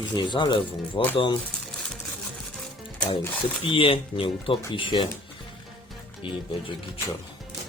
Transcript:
Później zalewōm wodą. Pajōnk se pije, niy utopi sie i bydzie gicior.